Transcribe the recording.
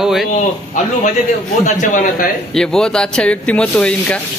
है. वो आलू भजे बहुत अच्छा बनाता है. ये बहुत अच्छा व्यक्तिमत्व है इनका.